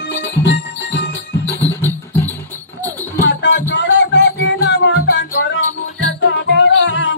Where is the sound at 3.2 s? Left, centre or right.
Left.